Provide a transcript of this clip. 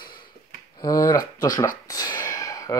Rett og slett.